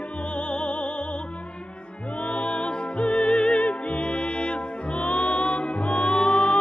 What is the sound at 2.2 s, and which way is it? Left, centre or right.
Music, left.